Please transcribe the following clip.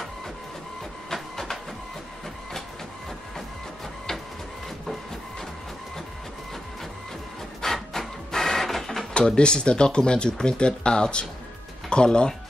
So this is the document you printed out, color.